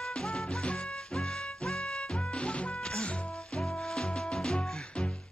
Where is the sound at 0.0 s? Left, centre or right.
Centre.